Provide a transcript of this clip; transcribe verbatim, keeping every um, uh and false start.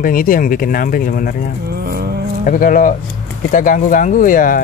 Itu yang bikin nambeng sebenarnya. Hmm. Tapi kalau kita ganggu-ganggu ya.